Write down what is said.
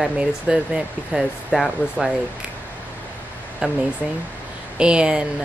I made it to the event because that was like amazing. And